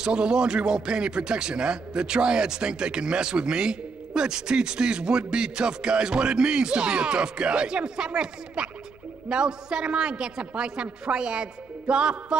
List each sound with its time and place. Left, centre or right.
0.0 s a man's voice: centre
11.9 s music: centre